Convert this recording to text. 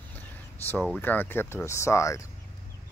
So we kind of kept her aside.